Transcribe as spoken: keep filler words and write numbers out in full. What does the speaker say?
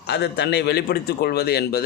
அது தன்னை வெளிப்படுத்திக் கொள்வது என்பது.